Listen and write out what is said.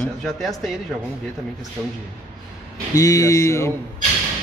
Já testa ele, já vamos ver também questão de E fiação.